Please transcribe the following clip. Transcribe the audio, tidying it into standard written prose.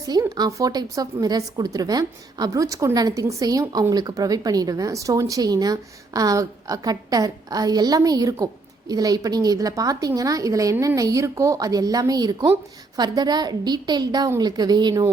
4 types of mirrors கொடுத்துருவேன். ப்ரூச்க்கு உண்டான திங்ஸையும் அவங்களுக்கு ப்ரொவைட் பண்ணிவிடுவேன். Stone chain, cutter எல்லாமே இருக்கும் இதில். இப்போ நீங்கள் இதில் பார்த்தீங்கன்னா இதில் என்னென்ன இருக்கோ அது எல்லாமே இருக்கும். ஃபர்தராக டீட்டெயில்டாக உங்களுக்கு வேணும்.